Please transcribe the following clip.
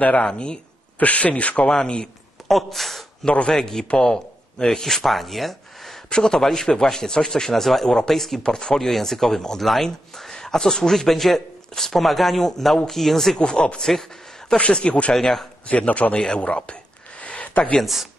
Partnerami, wyższymi szkołami od Norwegii po Hiszpanię, przygotowaliśmy właśnie coś, co się nazywa Europejskim Portfolio Językowym Online, a co służyć będzie wspomaganiu nauki języków obcych we wszystkich uczelniach Zjednoczonej Europy. Tak więc.